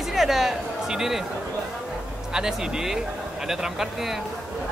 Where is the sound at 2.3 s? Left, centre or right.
Centre.